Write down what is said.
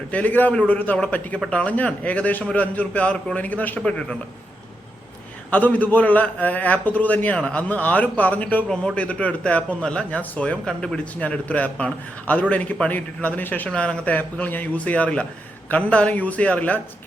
ടെലിഗ്രാമിലൂടെ ഒരു തവണ പറ്റിക്കപ്പെട്ട ആളാണ് ഞാൻ. ഏകദേശം ഒരു 5 റുപ്യ 6 റുപ്യോളം എനിക്ക് നഷ്ടപ്പെട്ടിട്ടുണ്ട്. അതും ഇതുപോലുള്ള ആപ്പ് ത്രൂ തന്നെയാണ്. അന്ന് ആരും പറഞ്ഞിട്ടോ പ്രൊമോട്ട് ചെയ്തിട്ടോ എടുത്ത ആപ്പൊന്നുമല്ല, ഞാൻ സ്വയം കണ്ടുപിടിച്ച് ഞാൻ എടുത്തൊരു ആപ്പാണ്. അതിലൂടെ എനിക്ക് പണി കിട്ടിയിട്ടുണ്ട്. അതിനുശേഷം ഞാൻ അങ്ങനത്തെ ആപ്പുകൾ ഞാൻ യൂസ് ചെയ്യാറില്ല, കണ്ടാലും യൂസ് ചെയ്യാറില്ല.